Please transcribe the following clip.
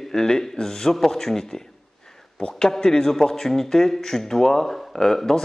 Les opportunités. Pour capter les opportunités, tu dois, dans